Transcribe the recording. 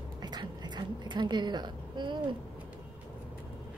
I can't get it out.